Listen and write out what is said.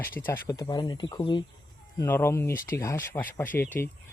ঘাসটি চাষ করতে পারেন। এটি খুবই নরম মিষ্টি ঘাস, পাশাপাশি এটি